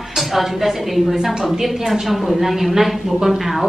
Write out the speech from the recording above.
Chúng ta sẽ đến với sản phẩm tiếp theo trong buổi live ngày hôm nay, một con áo.